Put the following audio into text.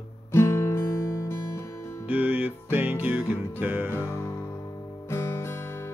Do you think you can tell?